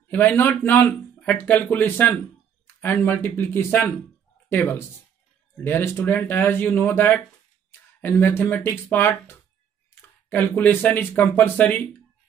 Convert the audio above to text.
He was not known at calculation and multiplication tables. Dear student, as you know that in mathematics part, calculation is compulsory.